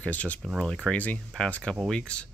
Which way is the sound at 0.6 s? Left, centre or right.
Centre.